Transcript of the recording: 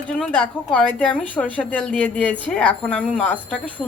জন্য দেখো কড়াইতে আমি সরিষা তেল দিয়ে দিয়েছি। এখন আমি মাছটাকে